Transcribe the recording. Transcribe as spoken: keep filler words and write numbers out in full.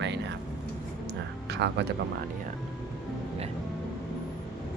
ไหมนะครับ อ่ะข้าวก็จะประมาณนี้ฮะ เห็นไหม